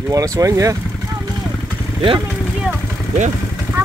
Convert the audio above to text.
You want to swing? Yeah. No, me. Yeah. I mean you. Yeah.